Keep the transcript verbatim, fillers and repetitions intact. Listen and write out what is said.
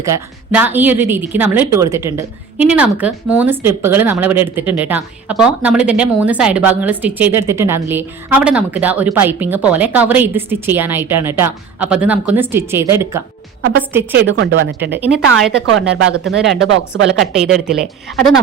ദാ ഈ ഒരു രീതിക്ക് നമ്മൾ ഇട്ട് കൊടുത്തിട്ടുണ്ട്. ഇനി നമുക്ക് മൂന്ന് സ്ട്രിപ്പുകൾ നമ്മളിവിടെ എടുത്തിട്ടുണ്ട് കേട്ടോ. അപ്പോൾ നമ്മൾ ഇതിന്റെ മൂന്ന് സൈഡ് ഭാഗങ്ങൾ സ്റ്റിച്ച് ചെയ്തെടുത്തിട്ടുണ്ടായിരുന്നില്ലേ, അവിടെ നമുക്കിതാ ഒരു പൈപ്പിംഗ് പോലെ കവർ ചെയ്ത് സ്റ്റിച്ച് ചെയ്യാനായിട്ടാണ് കേട്ടോ. അപ്പോൾ അത് നമുക്കൊന്ന് സ്റ്റിച്ച് ചെയ്തെടുക്കാം. അപ്പോൾ സ്റ്റിച്ച് ചെയ്ത് കൊണ്ടുവന്നിട്ടുണ്ട്. ഇനി താഴത്തെ കോർണർ ഭാഗത്ത് നിന്ന് രണ്ട് ബോക്സ് പോലെ കട്ട് ചെയ്തെടുത്തില്ലേ, അത്.